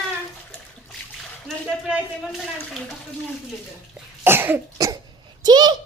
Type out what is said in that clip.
नंतर पिळायचंय म्हणून आणखी फक्त धुवून तुले तर. छी.